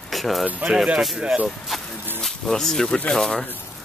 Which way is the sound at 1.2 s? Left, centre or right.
Centre.